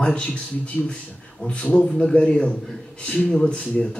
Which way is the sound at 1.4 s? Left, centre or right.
Left.